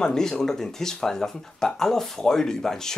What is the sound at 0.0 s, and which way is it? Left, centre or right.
Speech, centre.